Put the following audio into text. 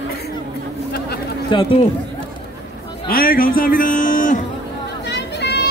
자, 또. 아예 감사합니다.